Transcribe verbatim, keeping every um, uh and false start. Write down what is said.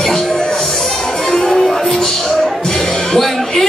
When